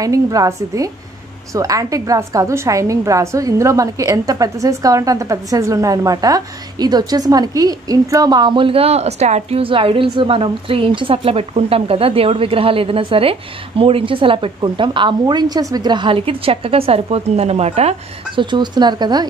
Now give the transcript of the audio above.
Shining brass ఇది. So antique brass కాదు, shining brass. ఇందులో మనకి ఎంత పెద్ద సైజ్ కావాలంటే అంత పెద్ద సైజులు ఉన్నాయన్నమాట. ఇది వచ్చేసి మనకి ఇంట్లో మామూలుగా స్టాట్యూస్, ఐడల్స్ మనం 3 ఇంచెస్ అట్లా పెట్టుకుంటాం కదా, దేవుడి విగ్రహాలు ఏదైనా సరే 3 ఇంచెస్ అలా పెట్టుకుంటాం. ఆ 3 ఇంచెస్ విగ్రహాలకి ఇది చక్కగా సరిపోతుందన్నమాట. సో చూస్తున్నారు కదా.